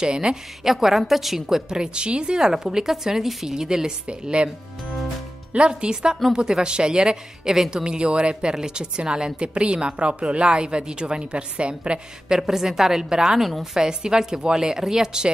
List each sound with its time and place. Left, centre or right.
0.0 s a woman's voice: centre
1.7 s a woman's voice: right; by 3.5 s centre
3.5 s a woman's voice: centre
5.5 s a woman's voice: right; by 7.8 s centre
7.8 s a woman's voice: right
12.3 s a woman's voice: centre
13.4 s a woman's voice: centre
13.7 s a woman's voice: centre